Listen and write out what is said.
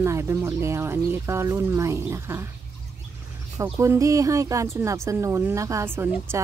หน่ายไปหมดแล้ว อันนี้ก็รุ่นใหม่นะคะ ขอบคุณที่ให้การสนับสนุนนะคะ สนใจ